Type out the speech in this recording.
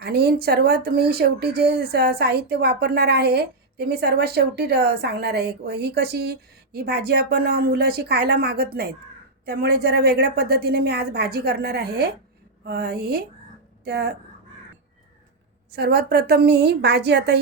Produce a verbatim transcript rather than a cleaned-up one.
आणि सर्वात मी शेवटी जे स साहित्य वापरणार आहे ते मी सर्वात शेवटी सांगणार आहे. ही कशी ही भाजी आपण मुलं अशी खायला मागत नाहीत, त्यामुळे जरा वेगळ्या पद्धतीने मी आज भाजी करणार आहे. ही त्या सर्वात प्रथम मी भाजी आता.